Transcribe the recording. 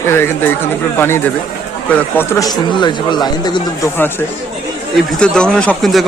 এরা এখান থেকে পুরো বানিয়ে দেবে। কতটা সুন্দর লাগছে, পুরো লাইনটা কিন্তু দোকান আছে। এই ভিতর দোকানে সব কিন্তু।